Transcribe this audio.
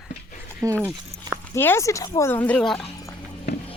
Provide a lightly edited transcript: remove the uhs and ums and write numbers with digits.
ஏசிட்டா போதும், வந்துடுவா.